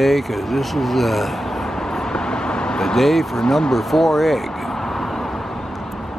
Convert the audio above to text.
Because this is the day for number 4 egg.